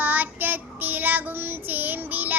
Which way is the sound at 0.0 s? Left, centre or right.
Right.